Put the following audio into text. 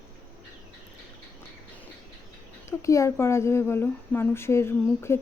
তো কী আর করা যাবে বলো, মানুষের মুখে।